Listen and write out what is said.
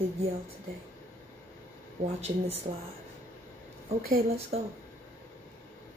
Yell today. Watching this live. Okay, let's go.